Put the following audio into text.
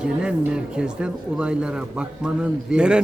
Genel merkezden olaylara bakmanın ve